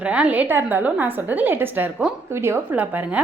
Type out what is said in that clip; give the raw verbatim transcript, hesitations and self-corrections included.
லேட்டாக இருந்தாலும் நான் சொல்கிறது லேட்டஸ்ட்டாக இருக்கும். வீடியோவை ஃபுல்லாக பாருங்கள்.